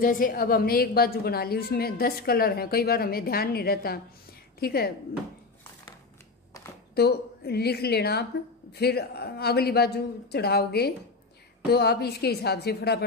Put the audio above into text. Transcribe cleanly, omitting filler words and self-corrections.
जैसे अब हमने एक बाजू बना ली, उसमें 10 कलर हैं, कई बार हमें ध्यान नहीं रहता, ठीक है, तो लिख लेना आप, फिर अगली बाजू चढ़ाओगे तो आप इसके हिसाब से फटाफट।